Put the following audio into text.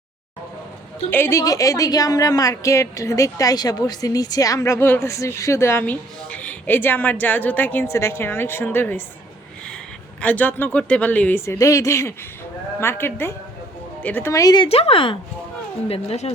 এইদিকে আমরা মার্কেট দেখতে আইসা পড়ছি নিচে, আমরা বলতেছি শুধু আমি। এই যে আমার যা জুতা কিনছে দেখেন অনেক সুন্দর হয়েছে, আর যত্ন করতে পারলেই হয়েছে। দেই দে মার্কেট দে, এটা তোমার ঈদের জামা।